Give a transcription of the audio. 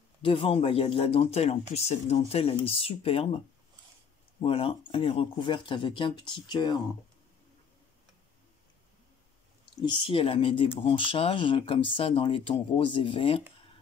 Devant, bah, il y a de la dentelle. En plus, cette dentelle, elle est superbe. Voilà, elle est recouverte avec un petit cœur. Ici, elle a mis des branchages, comme ça, dans les tons roses et verts.